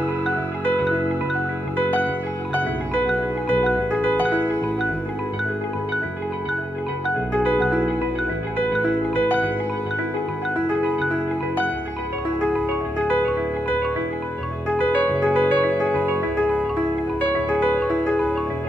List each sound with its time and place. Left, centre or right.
4.0 s music: centre
7.3 s music: centre
9.1 s music: centre
14.7 s music: centre
17.7 s music: centre